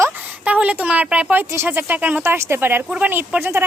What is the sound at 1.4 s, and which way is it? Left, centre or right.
Speech, right.